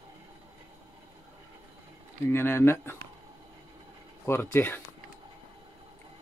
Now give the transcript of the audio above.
ഇങ്ങനെ തന്നെ കുറച്ച്.